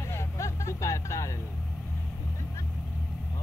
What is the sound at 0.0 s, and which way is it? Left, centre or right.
Vehicle, left.